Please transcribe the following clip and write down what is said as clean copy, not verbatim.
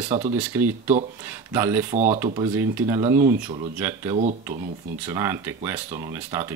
Stato descritto dalle foto presenti nell'annuncio. L'oggetto è rotto, non funzionante, questo non è stato.